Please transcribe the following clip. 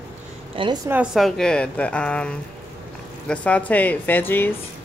And it smells so good. The sauteed veggies.